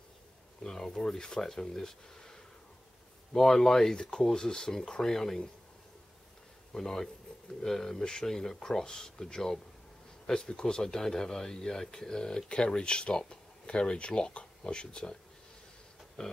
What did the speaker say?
No, I've already flattened this. My lathe causes some crowning when I machine across the job. That's because I don't have a carriage stop, carriage lock, I should say.